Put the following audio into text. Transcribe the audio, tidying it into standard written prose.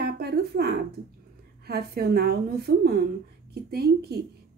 Para os lados, racional nos humanos, que tem que